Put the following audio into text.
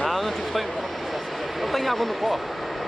Não, não tive tempo. Não tenho água no carro.